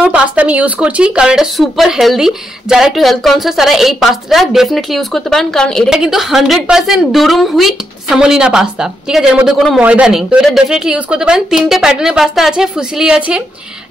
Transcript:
Pasta আমি use করছি, কারণ এটা সুপার হেলদি। যারা একটু হেলথ কনসিয়াস তারা এই পাস্তাটা ডেফিনেটলি ইউজ করতে পারেন, কারণ এটা কিন্তু 100% দুরুম হুইট সামোলিনা পাস্তা, ঠিক আছে, এর মধ্যে কোনো ময়দা নেই, তো এটা ডেফিনেটলি ইউজ করতে পারেন। তিনটে প্যাটার্নের পাস্তা আছে, ফুসিলি আছে,